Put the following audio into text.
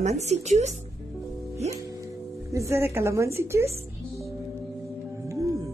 Calamansi juice? Yeah. Is that a calamansi juice?